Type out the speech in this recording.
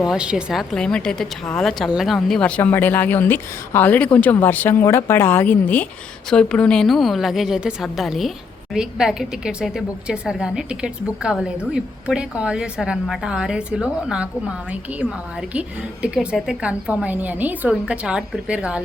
Wash చేసా. Climate అయితే చాలా చల్లగా ఉంది, వర్షం పడేలాగే ఉంది. ఆల్రెడీ కొంచెం వర్షం కూడా పడి ఆగింది. సో ఇప్పుడు నేను లగేజ్ అయితే సర్దాలి. Week back tickets అయితే బుక్ చేశారు కానీ టికెట్స్ బుక్ అవ్వలేదు. ఇప్పుడే కాల్ చేశారనమాట ఆర్ఏసీలో నాకు, మామయ్యకి, మా వారికి టికెట్స్ అయితే కన్ఫర్మ్ అయినాయి అని. సో ఇంకా చార్ట్ ప్రిపేర్ కాలేదు.